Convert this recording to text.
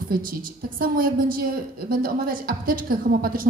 Chwycić. Tak samo jak będę omawiać apteczkę homeopatyczną.